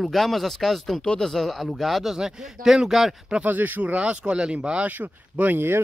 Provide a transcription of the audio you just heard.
Alugar, mas as casas estão todas alugadas, né? Verdade. Tem lugar para fazer churrasco, olha ali embaixo, banheiro.